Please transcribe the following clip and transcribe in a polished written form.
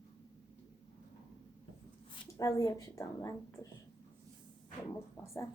Alayım şuradan ben. Dur. Yamultma sen.